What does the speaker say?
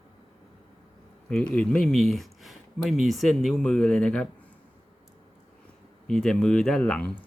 มืออื่นไม่มีเส้นนิ้วมือเลยนะครับ มีแต่มือด้านหลัง